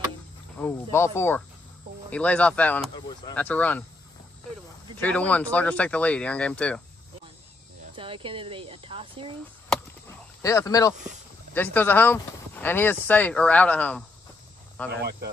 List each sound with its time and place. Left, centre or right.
0.6 s speech: centre
5.0 s speech: centre
7.9 s speech: centre
9.7 s chop: centre
11.5 s speech: centre
14.9 s speech: right